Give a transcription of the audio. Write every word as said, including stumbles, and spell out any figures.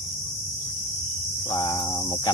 Và một cành.